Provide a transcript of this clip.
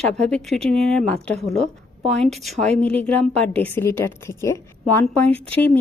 স্বাভাবিক ক্রিয়েটিনিনের মাত্রা হল 0.6 milligram per decilitre থেকে 1.3।